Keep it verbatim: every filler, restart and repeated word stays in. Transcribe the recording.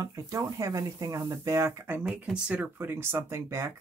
I don't have anything on the back. I may consider putting something back.